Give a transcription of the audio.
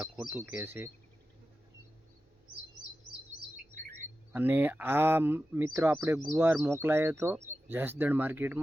ખોટું કહે છે. અને આ મિત્રો આપણે ગુવાર મોકલાયો હતો જસદણ માર્કેટમાં.